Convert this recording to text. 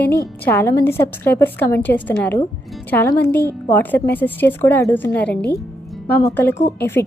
అని చాలామంది subscribers comment చేస్తున్నారు. చాలామంది వాట్సాప్ మెసేజ్ చేసి కూడా అడుగుతున్నారండి, మా మొక్కలకు ఎఫిడ్.